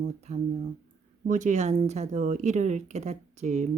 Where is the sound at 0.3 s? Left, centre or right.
Right.